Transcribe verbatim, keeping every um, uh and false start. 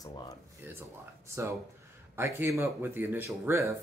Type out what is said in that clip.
It's a lot. It's a lot. So I came up with the initial riff.